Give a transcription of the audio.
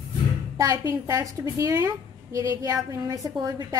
Typing test भी दिए हुए हैं। ये देखिए, आप इनमें से कोई भी।